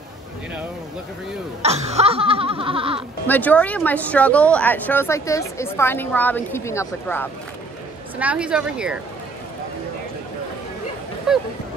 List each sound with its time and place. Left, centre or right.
1.6 s laughter: right
3.3 s speech: centre
8.2 s speech: centre
11.3 s speech: centre